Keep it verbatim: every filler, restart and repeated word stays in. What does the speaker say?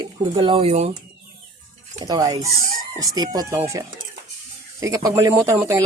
Gagalaw yung ito guys, stipot lang siya. Kasi kapag malimutan mo itong.